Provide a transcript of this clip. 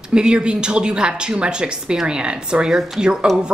Maybe you're being told you have too much experience, or you're